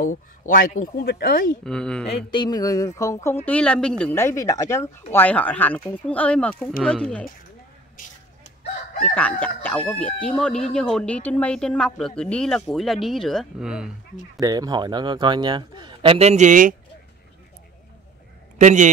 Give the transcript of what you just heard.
Gọi cũng không biết ơi. Đấy, tìm người không, tuy là mình đứng đây vì đó chứ gọi họ hẳn cũng không ơi mà không thưa gì hết. Cái cảm giác cháu có biết chi mà đi như hồn đi trên mây trên móc rồi, cứ đi là cuối là đi rửa. Để em hỏi nó coi nha. Em tên gì? Tên gì?